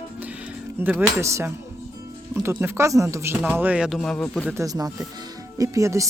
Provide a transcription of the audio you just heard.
Дивитися. Ну, тут не вказана довжина, але я думаю, ви будете знати. І 50.